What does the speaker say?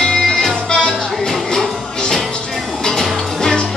Magic seems to whisper.